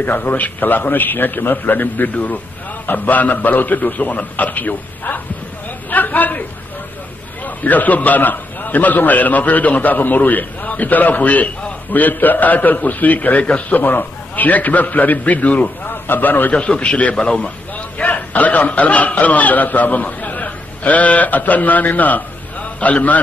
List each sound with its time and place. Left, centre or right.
0.0 s a man's voice: left
5.9 s a sound: left
7.4 s a man's voice: left
16.5 s a man's voice: left